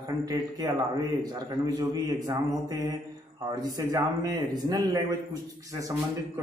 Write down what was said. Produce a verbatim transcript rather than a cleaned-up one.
Jharkhand TET के अलावे झारखंड में जो भी एग्जाम होते हैं और जिस एग्जाम में रीजनल लैंग्वेज कुछ से संबंधित।